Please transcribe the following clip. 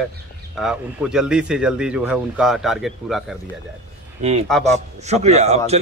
है उनको जल्दी से जल्दी जो है उनका टारगेट पूरा कर दिया जाए। अब आप शुक्रिया।